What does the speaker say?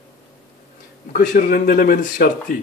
Bu kaşarı rendelemeniz şart değil.